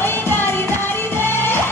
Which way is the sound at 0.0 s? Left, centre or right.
Left.